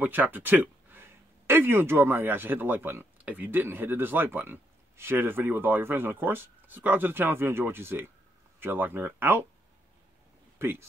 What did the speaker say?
Chapter 2. If you enjoyed my reaction, hit the like button. If you didn't, hit the dislike button. Share this video with all your friends, and of course, subscribe to the channel if you enjoy what you see. Dreadlock Nerd out. Peace.